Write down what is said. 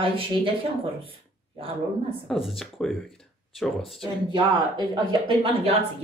Ay şeydeyken koruz. Yağlı olmasın. Azıcık koyuyor yine. Çok azıcık. Ben yağ, kıymanın yağısı.